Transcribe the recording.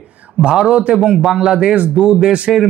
ভারত এবং বাংলাদেশ দু দেশের।